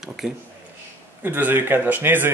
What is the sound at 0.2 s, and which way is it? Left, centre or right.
Speech, centre.